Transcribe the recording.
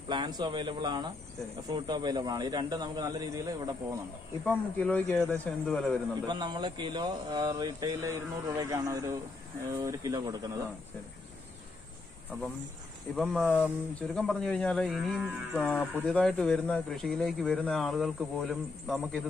പ്ലാന്റ്സും available ആണ്, ഫ്രൂട്ടും available ആണ്. ഈ രണ്ടും നമുക്ക് നല്ല രീതിയിൽ ഇവിടെ പോകുന്നുണ്ട്. ഇപ്പം കിലോയ്ക്ക് ഏകദേശം എന്ത് വില വരുന്നുണ്ട്? ഇപ്പം നമ്മൾ കിലോ റീറ്റെയിൽ 200 രൂപയ്ക്കാണ് ഒരു കിലോ കൊടുക്കുന്നത്. ശരി. അപ്പം ഇപ്പം ചുരുക്കം പറഞ്ഞു കഴിഞ്ഞാൽ ഇനിയും പുതിയതായിട്ട് വരുന്ന കൃഷിയിലേക്ക് വരുന്ന ആളുകൾക്ക് പോലും നമുക്കിത്